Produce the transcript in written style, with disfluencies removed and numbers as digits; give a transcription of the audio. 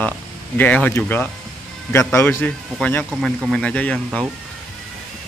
GL juga. Gak tahu sih, pokoknya komen-komen aja yang tahu.